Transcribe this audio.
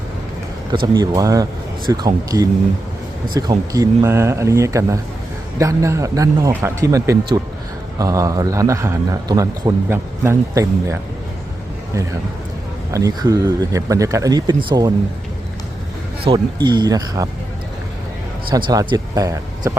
ก็จะมีแบบว่าซื้อของกิน ซื้อของกินมาอะไรเงี้ยกันนะ ด้านหน้าด้านนอกอะที่มันเป็นจุด ร้านอาหารนะตรงนั้นคนแบบนั่งเต็มเลยอะ นี่ครับ อันนี้คือเห็นบรรยากาศ อันนี้เป็นโซน E นะครับ ชานชาลา 78 จะไป